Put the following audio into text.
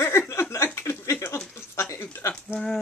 I'm not going to be able to find them.